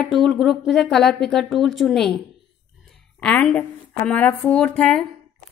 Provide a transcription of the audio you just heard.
Tool group से colour picker tool चुने। And हमारा फोर्थ है।